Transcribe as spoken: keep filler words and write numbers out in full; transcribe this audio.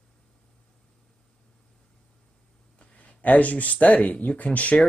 As you study, you can share